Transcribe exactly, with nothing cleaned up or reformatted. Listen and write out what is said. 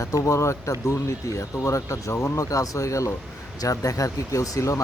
এত বড় একটা দুর্নীতি, এত বড় একটা জঘন্য কাজ হয়ে গেল, যা দেখার কি কেউ ছিল না?